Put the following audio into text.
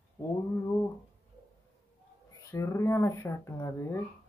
ஓய்யோ, சரியான ஷாட்டுங்க அது.